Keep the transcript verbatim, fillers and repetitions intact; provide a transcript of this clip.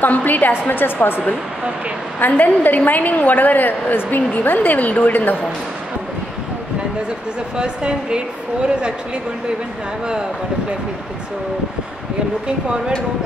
Complete as much as possible. Okay. And then the remaining whatever has been given, they will do it in the home. And there's a, this is the first time grade four is actually going to even have a butterfly field kit. So we are looking forward. Hope.